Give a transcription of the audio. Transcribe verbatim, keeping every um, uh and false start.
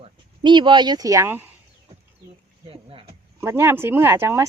มีบ่อยู่เถียง บัดยามสิเมื่อจังมา